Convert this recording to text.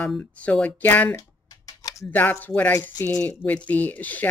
So again, that's what I see with the